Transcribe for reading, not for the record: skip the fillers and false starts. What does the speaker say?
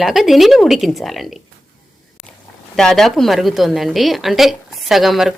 దీనిని ఉడికించాలండి. దాదాపు మరుగుతోందండి, అంటే సగం వరకు.